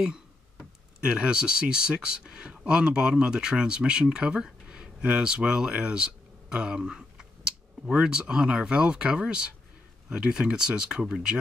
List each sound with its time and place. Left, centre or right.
1.0 s speech: centre